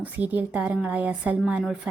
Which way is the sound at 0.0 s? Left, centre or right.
Right.